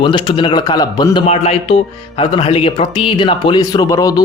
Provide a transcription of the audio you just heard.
ಒಂದಷ್ಟು ದಿನಗಳ ಕಾಲ ಬಂದ್ ಮಾಡಲಾಯಿತು. ಹರದನಹಳ್ಳಿಗೆ ಪ್ರತಿದಿನ ಪೊಲೀಸರು ಬರೋದು.